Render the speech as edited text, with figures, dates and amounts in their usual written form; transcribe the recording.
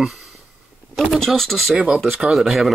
Not much else to say about this car that I haven't